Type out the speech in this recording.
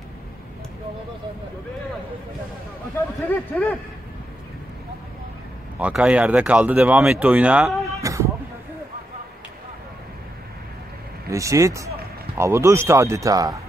Hakan yerde kaldı. Devam etti oyuna. Reşit havada uçtu adeta.